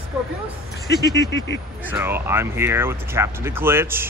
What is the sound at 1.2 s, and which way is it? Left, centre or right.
Speech, left.